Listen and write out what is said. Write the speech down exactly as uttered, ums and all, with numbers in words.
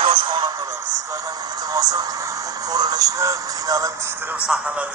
Yosh xonandalar, sizlardan iltimosim, bu ko'rinishni qiynalib tiktirib sahnalarda.